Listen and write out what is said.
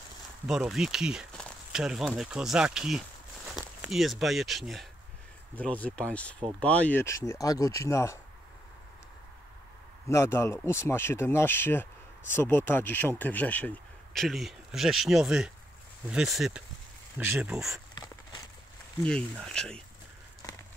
Borowiki, czerwone kozaki i jest bajecznie, drodzy Państwo, bajecznie, a godzina nadal 8:17, sobota 10 wrzesień, czyli wrześniowy wysyp grzybów. Nie inaczej.